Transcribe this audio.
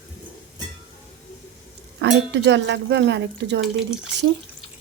আর একটু জল লাগবে, আমি আরেকটু জল দিয়ে দিচ্ছি।